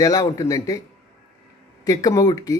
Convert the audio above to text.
ఎలా ఉంటుందంటే, తిక్కమొగుడికి.